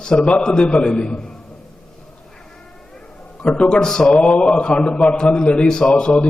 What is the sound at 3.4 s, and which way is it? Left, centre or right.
A man's voice, left.